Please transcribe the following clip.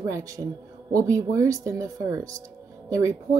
Resurrection will be worse than the first. The report.